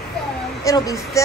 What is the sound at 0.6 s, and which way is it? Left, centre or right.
Speech, centre.